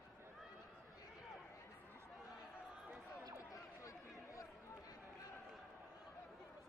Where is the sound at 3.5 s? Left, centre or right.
Left.